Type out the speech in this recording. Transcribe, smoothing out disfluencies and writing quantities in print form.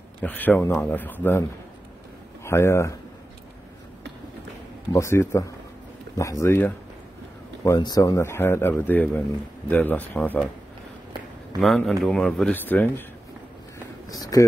يخشون على فقدان حياة بسيطة لحظية وينسون الحياة الأبدية بين يدي الله سبحانه وتعالى. Man and woman are very strange. Scared.